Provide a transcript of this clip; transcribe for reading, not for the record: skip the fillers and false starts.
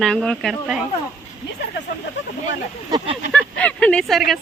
आंघोळ करताय. निसर्ग.